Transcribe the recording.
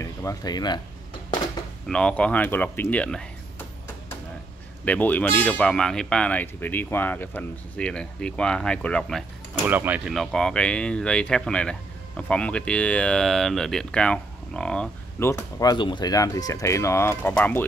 Các bác thấy là nó có hai cột lọc tĩnh điện này. Đấy. Để bụi mà đi được vào màng HEPA này thì phải đi qua cái phần gì này, đi qua hai cột lọc này. Cột lọc này thì nó có cái dây thép trong này này, nó phóng một cái tia lửa điện cao, nó đốt. Các bác dùng một thời gian thì sẽ thấy nó có bám bụi.